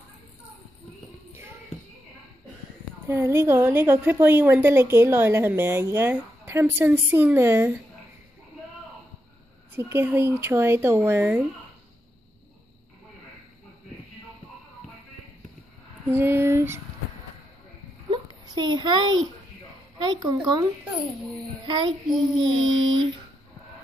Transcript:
啊！呢個 crib 可以韞得你幾耐啦？係咪啊？而家貪新鮮啊，自己可以坐喺度玩。Zeus, look, say hi, hi 公公，hi 姨姨。